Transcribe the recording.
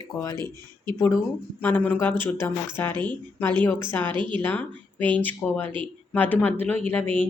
ఇప్పుడు మన మునగాకు చూద్దాం ఒకసారి. మళ్ళీ ఒకసారి ఇలా వేయించుకోవాలి. మధ్య మధ్యలో ఇలా.